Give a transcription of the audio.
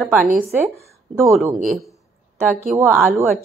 पानी से धो लूँगी ताकि वो आलू।